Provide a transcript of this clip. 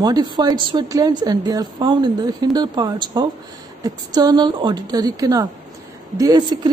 Modified sweat glands, and they are found in the hinder parts of external auditory canal. They secrete